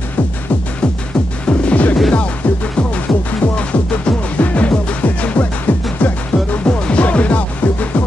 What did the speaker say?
Check it out, here it comes, funky rhymes with the drum. You is catching wreck, hit the deck, better run. Check it out, here it comes.